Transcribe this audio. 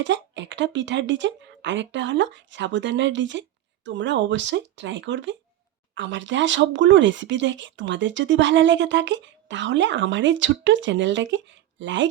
একটা পিঠার ডিজাইন আর একটা হলো সাবুদানার ডিজাইন। তোমরা অবশ্যই ট্রাই করবে। আমার দেওয়া সবগুলো রেসিপি দেখে তোমাদের যদি ভালো লেগে থাকে তাহলে আমার এই ছোট্ট চ্যানেলটাকে লাইক।